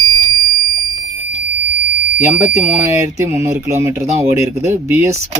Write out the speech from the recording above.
83,300 kilometre தான் ஓடி இருக்குது. பிஎஸ்.